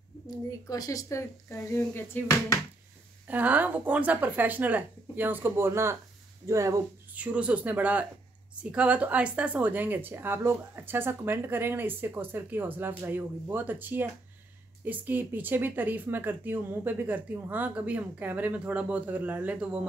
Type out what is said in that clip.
जी, कोशिश तो कर रही हूँ कि अच्छी बने। हाँ, वो कौन सा प्रोफेशनल है या उसको बोलना जो है वो शुरू से उसने बड़ा सीखा हुआ, तो आहिस्ता से हो जाएंगे अच्छे। आप लोग अच्छा सा कमेंट करेंगे ना, इससे कौसर की हौसला अफजाई होगी। बहुत अच्छी है, इसकी पीछे भी तारीफ़ मैं करती हूँ, मुंह पे भी करती हूँ। हाँ, कभी हम कैमरे में थोड़ा बहुत अगर लड़ लें तो वो।